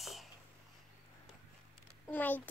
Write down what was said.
My.